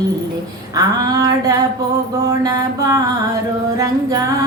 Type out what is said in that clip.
ಆಡ ಹೋಗೋಣ ಬಾರೋ ರಂಗ.